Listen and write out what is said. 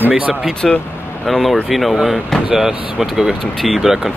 Mesa Pizza. I don't know where Vino went. His ass went to go get some tea, but I couldn't.